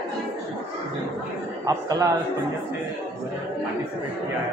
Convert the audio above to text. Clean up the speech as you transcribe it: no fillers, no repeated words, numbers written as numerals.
आप कला दुनिया से पार्टिसिपेट किया है।